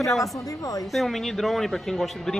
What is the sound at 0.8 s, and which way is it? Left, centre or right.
Speech, centre.